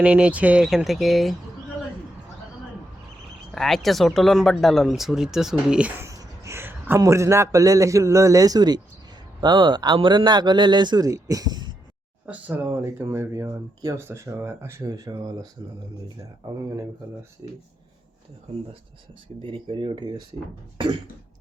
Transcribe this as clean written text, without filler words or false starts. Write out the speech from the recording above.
নিয়ে নিয়েছে এখান থেকে। আচ্ছা, ছোট লন বাড্ডা লন, ছুরি তো ছুরি। আমরে না করলে লে ছুরি বাবা, আমরে না করলে লে ছুরি। আসসালামু আলাইকুম এভরিওয়ান, কী অবস্থা সবাই? আশা করি সবাই ভালো আছেন। আলহামদুলিল্লাহ, আমি অনেক ভালো আছি। তো এখন বাজতেছে, আজকে দেরি করে উঠে গেছি।